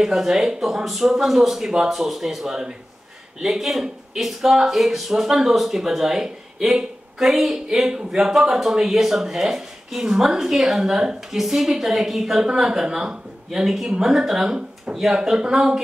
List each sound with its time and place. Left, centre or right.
0.0 s a man's voice: centre
8.3 s speech: centre